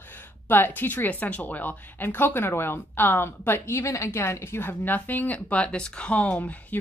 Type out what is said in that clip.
but tea tree essential oil and coconut oil. But even again, if you have nothing but this comb, you